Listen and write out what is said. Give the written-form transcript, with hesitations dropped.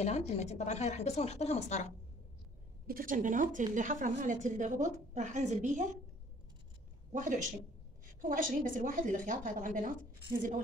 المتن. طبعا هاي راح نقصها ونحط لها مسطرة. قلت لكم بنات الحفرة مالت الغبط راح انزل بيها 21، هو 20 بس الواحد للخياط. هاي طبعا بنات ننزل أول.